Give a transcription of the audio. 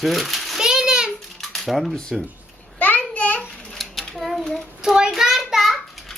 Benim. Sen misin? Ben de. Ben de. Toygar da.